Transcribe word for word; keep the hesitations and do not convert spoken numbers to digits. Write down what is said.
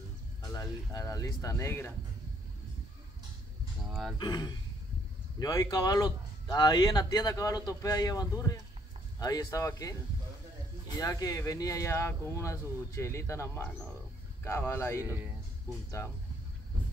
A la, a la lista negra. Cabal, Yo ahí cabal, ahí en la tienda cabal lo topé ahí a Bandurria. Ahí estaba aquel. Y ya que venía ya con una su chelita en la mano, cabal ahí Sí. nos juntamos.